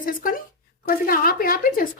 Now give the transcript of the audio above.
వేసేసుకొని కొద్దిగా ఆపి ఆపి చేసుకో.